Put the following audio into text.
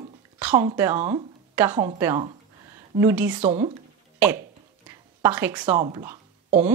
31, 41. Nous disons et. Par exemple,